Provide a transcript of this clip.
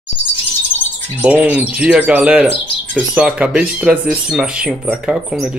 Bom dia, galera. Pessoal, acabei de trazer esse machinho pra cá, como ele